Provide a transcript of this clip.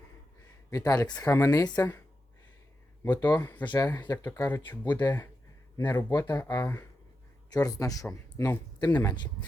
Віталік, схаменися, бо то вже, як то кажуть, буде не робота, а чорт зна що. Ну, тим не менше.